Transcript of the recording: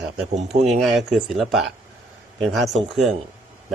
แต่ผมพูดง่ายๆก็คือศิลปะ เป็นพระทรงเครื่อง